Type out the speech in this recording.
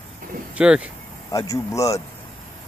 Jerk. I drew blood.